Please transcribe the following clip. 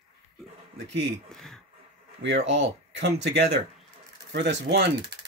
The key. We are all come together for this one.